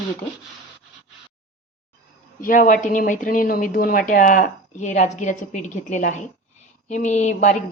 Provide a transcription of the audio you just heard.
घेते. या वाटीने मैत्रिणींनो मी 2 वाट्या हे राजगिऱ्याचं पीठ घेतलेलं आहे. हे मी बारीक.